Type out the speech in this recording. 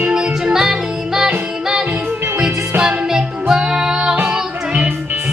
Need your money, money, money. We just want to make the world dance.